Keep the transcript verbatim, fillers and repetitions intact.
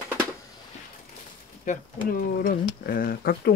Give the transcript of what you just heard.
자, 오늘은 각종.